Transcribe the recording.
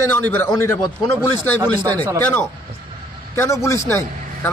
অনিরাপদ, কোনো পুলিশ নাই, পুলিশ নাই। কেন কেন পুলিশ নাই?